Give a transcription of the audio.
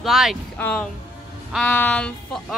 Like,